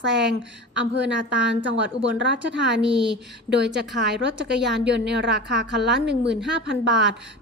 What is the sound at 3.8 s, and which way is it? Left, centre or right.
A woman's voice, right.